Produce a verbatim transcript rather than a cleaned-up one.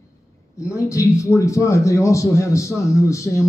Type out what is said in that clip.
In nineteen forty-five, they also had a son who was Sam.